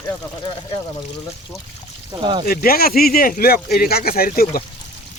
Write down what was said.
এই ডেগা সেই যে লয় এই কাকা সাইরে থিওক।